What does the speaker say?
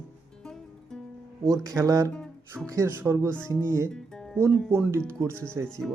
ওর খেলার সুখের স্বর্গ ছিনিয়ে কোন পণ্ডিত করতে চাইছি?